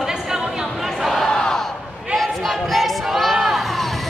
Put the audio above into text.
Ordezka Gonian plaza! Euskal presoak!